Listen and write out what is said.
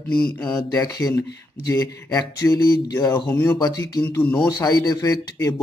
আপনি দেখেন যে অ্যাকচুয়ালি হোমিওপ্যাথি কিন্তু no side effect.